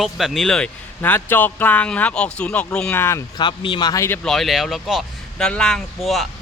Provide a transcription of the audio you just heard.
รบแบบนี้เลยนะจอกลางนะครับออกศูนย์ออกโรงงานครับมีมาให้เรียบร้อยแล้ว แล้วก็ด้านล่างตัว